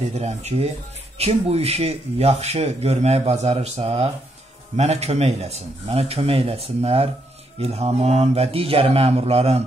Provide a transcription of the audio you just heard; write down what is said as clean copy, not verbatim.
Edirəm ki, kim bu işi yaxşı görməyi bacarırsa, mənə kömək eləsin. Mənə kömək eləsinlər İlhamın və digər məmurların.